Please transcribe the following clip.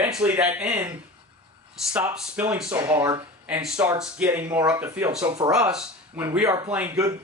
Eventually that end stops spilling so hard and starts getting more up the field. So for us, when we are playing good